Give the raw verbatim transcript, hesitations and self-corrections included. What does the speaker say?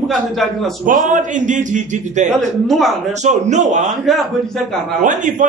Ka nnete a dira selo. God indeed, he did that. Jale Noage So Noah, ge a hweditše karabo, when he found